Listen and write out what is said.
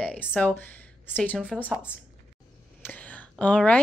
So stay tuned for those hauls. All right.